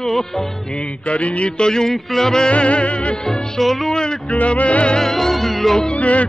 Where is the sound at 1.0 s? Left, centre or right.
Left.